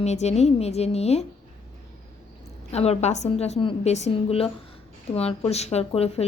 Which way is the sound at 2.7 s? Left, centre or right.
Left.